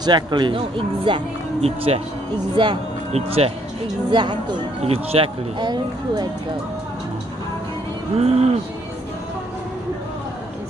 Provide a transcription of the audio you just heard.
Exactly. No, exact. Exact. Exact. Exact. Exactly. Exactly. El Fuego.